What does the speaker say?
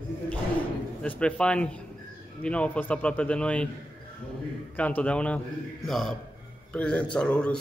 Despre fani, din nou au fost aproape de noi, ca întotdeauna. Da, prezența lor.